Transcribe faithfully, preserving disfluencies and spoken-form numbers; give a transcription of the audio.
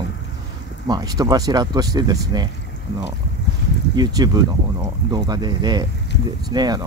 まあ、人柱としてですね、あの、YouTube の方の動画ででですね、あの、